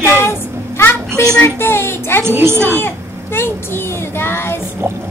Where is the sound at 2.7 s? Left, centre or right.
Left.